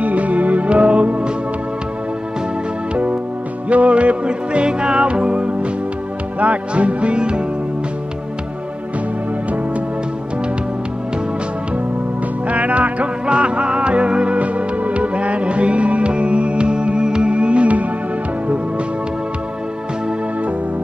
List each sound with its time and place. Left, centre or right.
0.0 s music: right
2.9 s music: right
12.4 s music: right